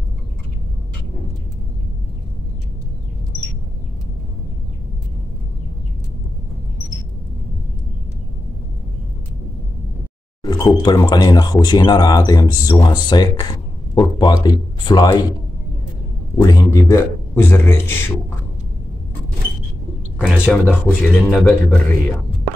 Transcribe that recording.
ال couple المقنين اخوتي هنا راه عاطيهم الزوان sec وال pâté fly والهندباء وزريعة الشوك. كنعتمد اخوتي على النبات البرية.